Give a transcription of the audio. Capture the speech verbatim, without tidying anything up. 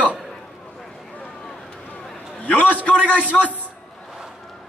よろしくお願いします。